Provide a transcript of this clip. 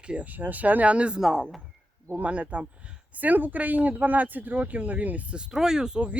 Ще я не знала. Бо в мене там син в Україні 12 років, але він із сестрою, з.